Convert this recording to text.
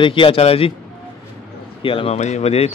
کی حال چال ہے جی؟ کی حال ہے ماما جی؟ ودھیا جی۔